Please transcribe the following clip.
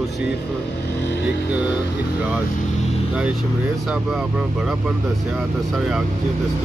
توصیف، ایک افراز۔ تے شمریز صاحب اپنا بڑا پن دسیا تے ساڑے حق چ دستور۔